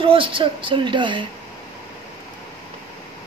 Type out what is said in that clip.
रोज चलता है।